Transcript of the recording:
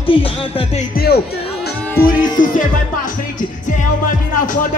Que anda, entendeu? Por isso cê vai pra frente, cê é uma mina foda.